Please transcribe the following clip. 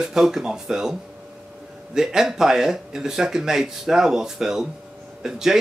Pokemon film, the Empire in the second made Star Wars film, and Jay.